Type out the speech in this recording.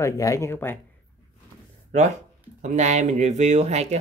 Là dễ nha các bạn. Rồi, hôm nay mình review hai cái.